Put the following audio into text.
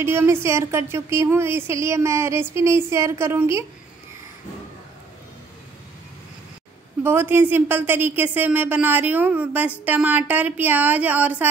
Video में share कर चुकी हूँ, इसलिए मैं रेसिपी नहीं शेयर करूँगी। बहुत ही सिंपल तरीके से मैं बना रही हूँ। बस टमाटर, प्याज और।